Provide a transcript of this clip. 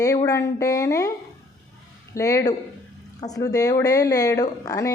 దేవుడు అంటేనే లేడు, అసలు దేవుడే లేడు అనే.